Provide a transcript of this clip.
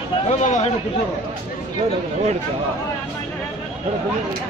বাবা।